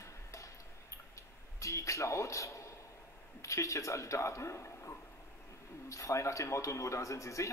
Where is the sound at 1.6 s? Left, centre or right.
Left.